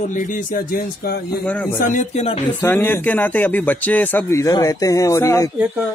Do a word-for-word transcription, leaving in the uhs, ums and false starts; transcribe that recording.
Ladies या gents का, ये इंसानियत के नाते इंसानियत के नाते अभी बच्चे सब इधर हाँ, रहते हैं और ये एक।